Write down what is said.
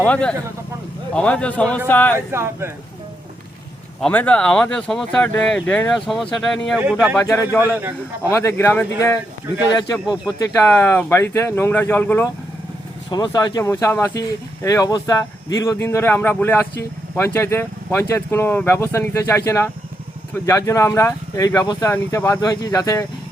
আমাদের সমস্যা, ড্রেনের সমস্যাটা নিয়ে গোটা বাজারে জল আমাদের গ্রামের দিকে ঢুকে যাচ্ছে। প্রত্যেকটা বাড়িতে নোংরা জলগুলো সমস্যা হচ্ছে, মশা মাছি এই অবস্থা। দীর্ঘদিন ধরে আমরা বলে আসছি পঞ্চায়েতে, পঞ্চায়েত কোনো ব্যবস্থা নিতে চাইছে না, যার জন্য আমরা এই ব্যবস্থা নিতে বাধ্য হয়েছি যাতে।